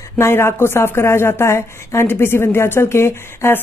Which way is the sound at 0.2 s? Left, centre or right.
Left.